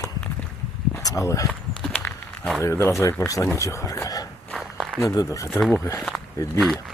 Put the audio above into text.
Але відразу, як пройшла ніч у Харкові. Не дуже тривоги, відбій.